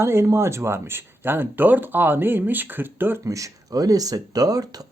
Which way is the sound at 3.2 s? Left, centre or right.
Right.